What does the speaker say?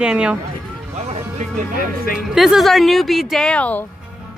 Daniel. This is our newbie Dale.